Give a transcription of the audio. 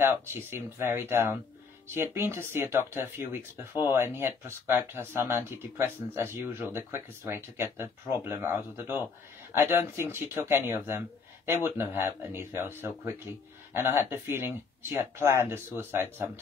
Felt she seemed very down. She had been to see a doctor a few weeks before, and he had prescribed her some antidepressants as usual, the quickest way to get the problem out of the door. I don't think she took any of them. They wouldn't have helped anything so quickly, and I had the feeling she had planned a suicide some